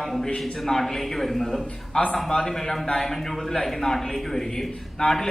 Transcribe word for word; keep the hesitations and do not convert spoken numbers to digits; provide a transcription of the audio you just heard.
ഉപേക്ഷിച്ച് നാട്ടിലേക്ക് വരുന്നതും ആ സമ്പാദ്യമെല്ലാം ഡയമണ്ട് രൂപത്തിലാക്കി നാട്ടിലേക്ക് വരികയും നാട്ടിൽ.